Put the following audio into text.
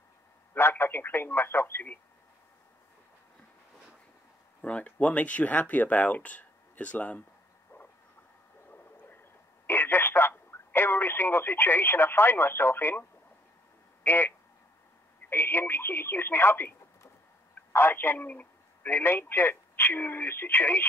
Like I can claim myself to be. Right. What makes you happy about Islam? It's just that every single situation I find myself in, it keeps me happy. I can relate it to situations.